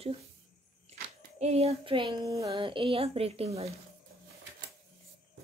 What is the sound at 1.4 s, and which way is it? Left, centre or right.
Speech, right.